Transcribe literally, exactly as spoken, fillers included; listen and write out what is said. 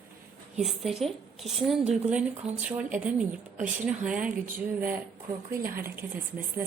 Histeri, kişinin duygularını kontrol edemeyip aşırı hayal gücü ve korkuyla hareket etmesine.